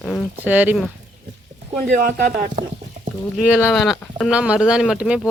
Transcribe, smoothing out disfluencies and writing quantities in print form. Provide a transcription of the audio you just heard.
ம், சரிம்மா. கொஞ்சம் காட்டணும். புளியெல்லாம் வேணாம். மருதாணி மட்டுமே.